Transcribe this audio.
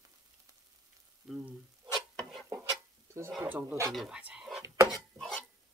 두 스푼 정도 넣으면 맞아요.